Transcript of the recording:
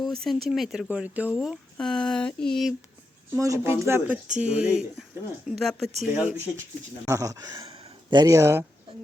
Сантиметър горе-долу и може би два Kapandı böyle. пъти. Böyleydi, değil mi? Два пъти. Beyaz bir şey çıktı içinden. Derya.